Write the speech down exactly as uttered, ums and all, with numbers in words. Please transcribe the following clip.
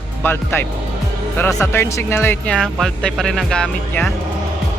Bulb type. Pero sa turn signal light niya, bulb type pa rin ang gamit niya.